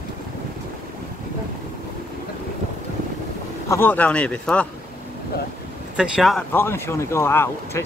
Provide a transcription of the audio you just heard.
I've walked down here before. It takes you out at the bottom if you want to go out. It takes